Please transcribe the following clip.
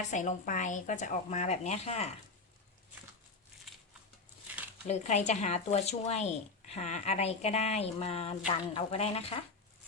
ใส่ลงไปก็จะออกมาแบบนี้ค่ะ หรือใครจะหาตัวช่วยหาอะไรก็ได้มาดันเอาก็ได้นะคะ